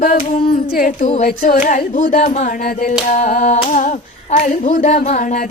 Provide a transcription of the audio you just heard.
ചേർത്തു വെച്ചൊരത്ഭുതമാണതെല്ലാം, അത്ഭുതമാണതെല്ലാം.